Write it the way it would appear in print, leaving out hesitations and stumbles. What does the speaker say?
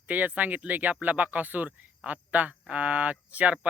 त्याच्यात सांगितलं की आपला बकासूर आत्ता 4-5.